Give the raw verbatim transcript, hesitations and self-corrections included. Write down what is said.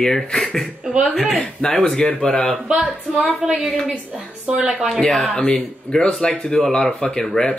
Here. Was it? No, it was good, but uh. But tomorrow I feel like you're gonna be sore like on your ass. Yeah, I mean, girls like to do a lot of fucking reps.